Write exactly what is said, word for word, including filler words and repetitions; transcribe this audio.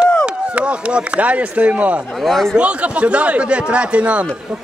Все, хлопці, далі стоїмо. Сюди ходи, третій номер.